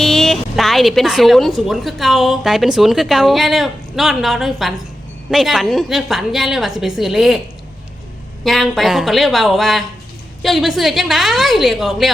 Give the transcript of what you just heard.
ตายนี่เป็นศูนย์ ศูนย์คือเก่า ตายเป็นศูนย์คือเก่า ยายเลยนอนนอนในฝัน ในฝัน ในฝันยายเลยว่าสิไปซื้อเลขย่างไป จ้ะ เขาก็เลยเว้าว่า เจ้าอยู่ไปซื้อจังไดเลขออกแล้ว